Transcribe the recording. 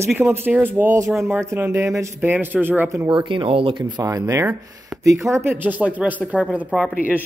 As we come upstairs, walls are unmarked and undamaged. Banisters are up and working, all looking fine there. The carpet, just like the rest of the carpet of the property, is